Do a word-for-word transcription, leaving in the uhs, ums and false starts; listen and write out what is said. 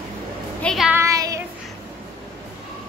Hey guys.